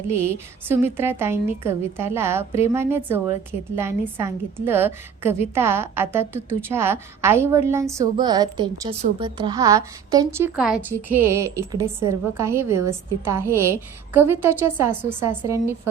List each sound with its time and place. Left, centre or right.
0.1 s a woman's voice: centre